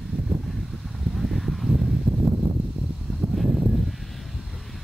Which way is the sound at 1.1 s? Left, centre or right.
Centre.